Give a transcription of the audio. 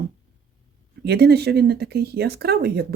Єдине, що він не такий яскравий, як би.